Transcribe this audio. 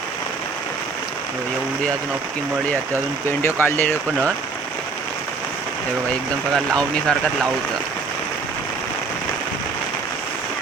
हो, एवढी अजून अख्खी मळी आहे, अजून पेंड्यो काढलेले पण हत. हे बघा, एकदम सगळा लावणीसारखाच लावतं.